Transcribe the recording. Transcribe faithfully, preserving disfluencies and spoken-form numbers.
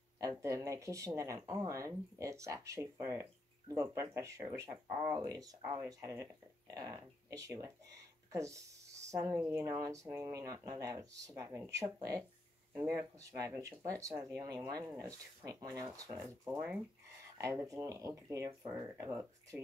Of the medication that I'm on, it's actually for low blood pressure, which I've always, always had an uh, issue with. Because some of you know and some of you may not know that I was surviving triplet, a miracle surviving triplet, so I was the only one, and I was two point one ounce when I was born. I lived in an incubator for about three